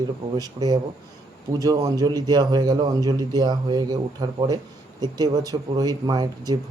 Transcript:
প্রবেশ করে যাব। পুজো অঞ্জলি দেওয়া হয়ে গেল। অঞ্জলি দেওয়া হয়ে ওঠার পরে দেখতেই পাচ্ছ পুরোহিত মায়ের যে।